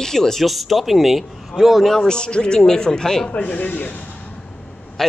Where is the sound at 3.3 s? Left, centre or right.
Left.